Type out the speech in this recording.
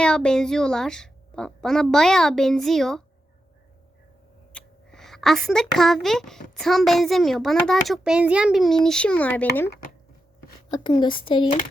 Bayağı benziyorlar. Bana bayağı benziyor. Aslında kahve tam benzemiyor. Bana daha çok benzeyen bir minişim var benim. Bakın göstereyim.